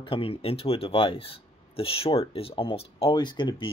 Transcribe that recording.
Coming into a device, the short is almost always going to be